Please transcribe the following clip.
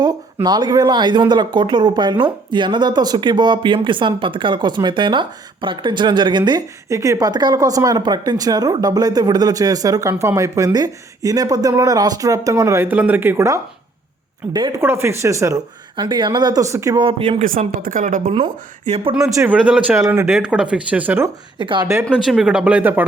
4,500 కోట్ల రూపాయలను ఈ అన్నదాత సుఖీభవ, పిఎం కిసాన్ పథకాల కోసం అయితే ఆయన ప్రకటించడం జరిగింది. ఇక ఈ పథకాల కోసం ఆయన ప్రకటించినారు, డబ్బులు అయితే విడుదల చేశారు, కన్ఫర్మ్ అయిపోయింది. ఈ నేపథ్యంలోనే రాష్ట్ర వ్యాప్తంగా ఉన్న రైతులందరికీ కూడా డేట్ కూడా ఫిక్స్ చేశారు. అంటే ఈ అన్నదాత సుఖీభవ, పిఎం కిసాన్ పథకాల డబ్బులను ఎప్పటి నుంచి విడుదల చేయాలని డేట్ కూడా ఫిక్స్ చేశారు. ఇక ఆ డేట్ నుంచి మీకు డబ్బులు అయితే పడుతుంది.